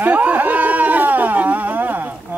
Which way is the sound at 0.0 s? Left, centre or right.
Right.